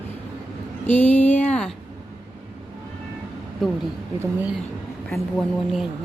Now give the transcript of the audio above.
เอีย ดูดิอยู่ตรงนี้เลยพันบัวนัวเนียอยู่